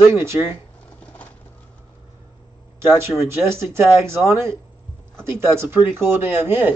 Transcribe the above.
Signature. Got your Majestic tags on it. I think that's a pretty cool damn hit.